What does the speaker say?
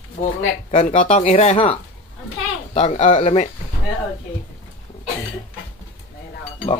Kơn kâo tŏng ih rai hă? Tŏng lĕ mĕ. Ƀơ̆ng.